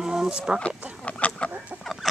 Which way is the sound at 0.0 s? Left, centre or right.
Centre.